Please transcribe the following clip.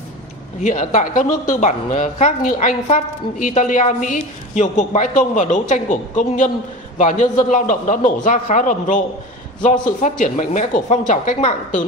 Hiện tại các nước tư bản khác như Anh, Pháp, Italia, Mỹ, nhiều cuộc bãi công và đấu tranh của công nhân và nhân dân lao động đã nổ ra khá rầm rộ. Do sự phát triển mạnh mẽ của phong trào cách mạng từ.